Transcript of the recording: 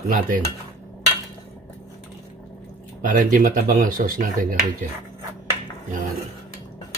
Natin. Para hindi matabang ang sauce natin, kakitchen. Yan.